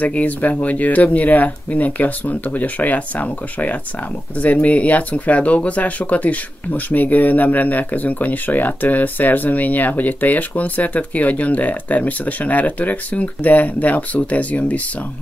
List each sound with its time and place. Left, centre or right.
0.0 s speech: left